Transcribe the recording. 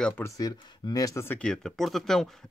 A aparecer nesta saqueta. Porta então.